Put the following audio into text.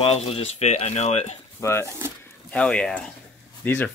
12s will just fit, I know it, but hell yeah. These are